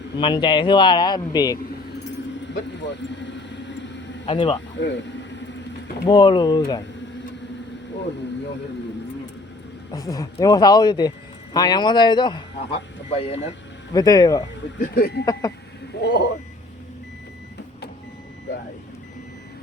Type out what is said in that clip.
มั่นใจคือว่าแล้วเบรก เบิดอยู่บ่ อันนี้บ่ เออ บ่รู้คือกัน โอ้ย เหนียวเฮ็ดอยู่นี่ ยังบ่เซาอยู่ติ หาหยังมาใส่ตัว หาผักกับใบอันนั้น ใบเตยบ่ ใบเตย โอ้ย ได้